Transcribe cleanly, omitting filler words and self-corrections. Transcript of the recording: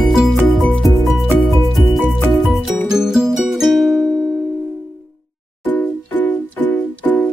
(no speech)